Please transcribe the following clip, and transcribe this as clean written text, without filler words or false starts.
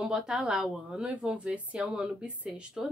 Vão botar lá o ano e vão ver se é um ano bissexto ou